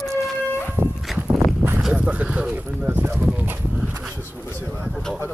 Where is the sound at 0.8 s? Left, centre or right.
Right.